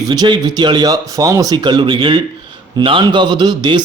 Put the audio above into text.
Vijay Vidyalaya pharmacy கல்லூரியில் 4வது தேசிய.